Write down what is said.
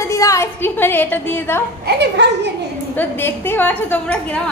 দিয়ে দাও আইসক্রিমের এটা দিয়ে দাও। তো দেখতেই পাচ্ছ তোমরা কিরম।